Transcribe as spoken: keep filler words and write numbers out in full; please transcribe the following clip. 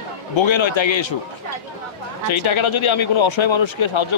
ভোগে নয় ত্যাগে সুখ। সেই টাকাটা যদি আমি কোনো অসহায় মানুষকে সাহায্য।